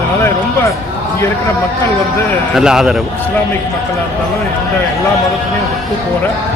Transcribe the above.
அதனால் ரொம்ப இங்கே இருக்கிற மக்கள் வந்து நல்ல ஆதரவு. இஸ்லாமிக் மக்களாக இருந்தாலும் எல்லா மதத்துலையும் ஒத்து போகிற.